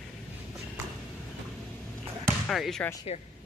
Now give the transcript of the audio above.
All right, your trash here.